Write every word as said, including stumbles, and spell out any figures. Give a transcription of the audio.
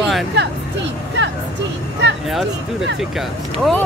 Fun. Cups, tea, cups, tea, cups. Yeah, let's do the teacups. Oh!